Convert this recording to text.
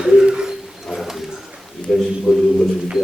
바랍니다. 이번 심포지움을 준비한.